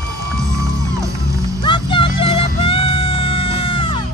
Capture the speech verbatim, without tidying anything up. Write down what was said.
Let's go to the